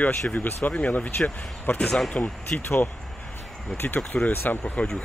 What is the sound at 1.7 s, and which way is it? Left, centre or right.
Speech, left.